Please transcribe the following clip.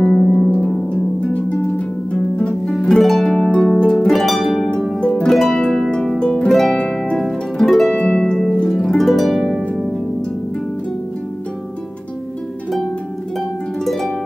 (no speech)